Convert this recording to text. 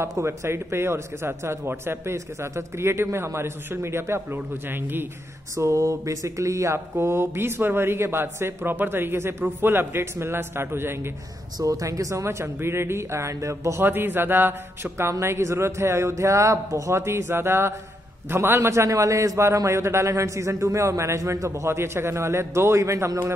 आपको वेबसाइट पे और इसके साथ साथ व्हाट्सएप पे, इसके साथ साथ क्रिएटिव में हमारे सोशल मीडिया पे अपलोड हो जाएंगी। सो बेसिकली आपको 20 फरवरी के बाद से प्रॉपर तरीके से फुल अपडेट्स मिलना स्टार्ट हो जाएंगे। So thank you so much and be ready. And बहुत ही ज़्यादा शुभकामनाएं की ज़रूरत है। अयोध्या बहुत ही ज़्यादा धमाल मचाने वाले हैं इस बार हम अयोध्या talent Hunt season 2 में, और मैनेजमेंट तो बहुत ही अच्छा करने वाले हैं। दो इवेंट हम लोगों ने।